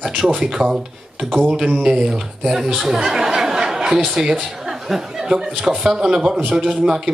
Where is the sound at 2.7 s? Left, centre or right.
Centre.